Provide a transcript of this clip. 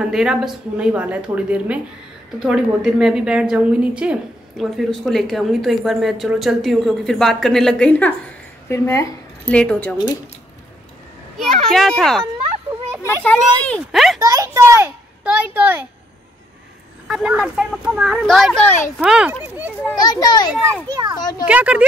अंधेरा बस होना ही वाला है थोड़ी देर में, तो थोड़ी बहुत देर मैं भी बैठ जाऊंगी नीचे और फिर उसको लेके आऊँगी। तो एक बार मैं चलो चलती हूँ, क्योंकि फिर बात करने लग गई ना, फिर मैं लेट हो जाऊँगी। क्या था? मछली। हैं? Toy toy toy toy. अपने मच्छर को मार। Toy toy. हाँ। Toy toy. क्या कर दिया?